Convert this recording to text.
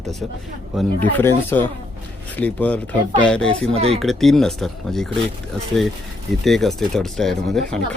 तसं पण difference sleeper, third tyre, ACमध्ये इकडे तीन नसतात. म्हणजे इकडे एक असते, इथे एक असते थर्ड टायरमध्ये आणि.